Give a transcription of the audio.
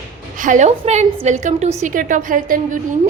Hello friends, welcome to Secret of Health and Beauty.